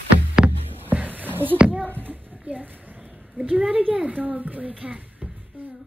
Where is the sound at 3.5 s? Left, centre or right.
Right.